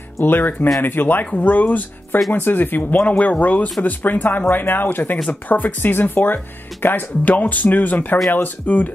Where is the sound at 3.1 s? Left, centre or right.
Left.